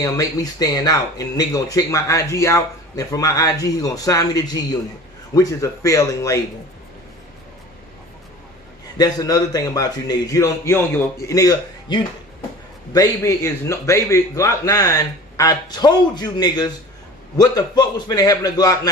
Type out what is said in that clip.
Make me stand out. And nigga gonna check my IG out. And from my IG, he gonna sign me to G Unit, which is a failing label. That's another thing about you niggas. You don't give a nigga. You baby is no baby Glock 9. I told you niggas what the fuck was finna happen to Glock 9.